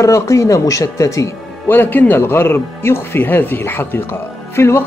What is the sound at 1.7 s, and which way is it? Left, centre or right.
Speech, left.